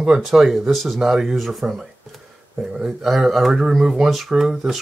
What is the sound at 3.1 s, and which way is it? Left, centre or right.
Speech, centre.